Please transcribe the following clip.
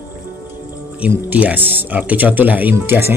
Imtiaz. Okey, contohlah Imtiaz.